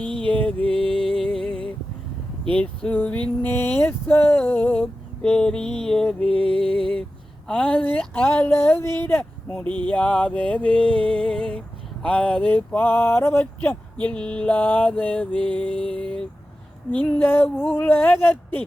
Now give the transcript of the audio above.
பெரியது. இயேசுவின் நேசம் பெரியது, அது அளவிட முடியாதது, அது பாரபட்சம் இல்லாதது. இந்த உலகத்தில்.